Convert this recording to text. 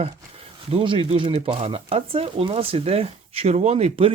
Дуже і дуже непогана. А це у нас іде червоний.